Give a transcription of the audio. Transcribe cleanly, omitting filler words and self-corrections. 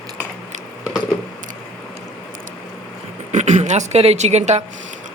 আজকের এই চিকেনটা।